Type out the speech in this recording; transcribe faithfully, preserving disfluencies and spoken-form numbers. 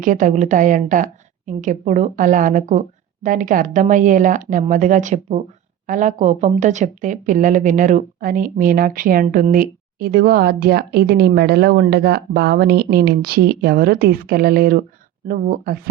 తగులుతాయంట. ఇంకెప్పుడు అలా అనకు. దానికి అర్థమయ్యేలా నెమ్మదిగా చెప్పు. అలా కోపంతో చెప్తే పిల్లలు వినరు అని మీనాక్షి అంటుంది. ఇదిగో ఆద్య, ఇది నీ మెడలో ఉండగా బావని నీ నుంచి ఎవరూ తీసుకెళ్ళలేరు. నువ్వు అస్సలు.